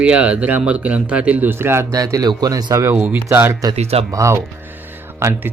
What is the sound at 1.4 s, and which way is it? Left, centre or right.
Speech, right.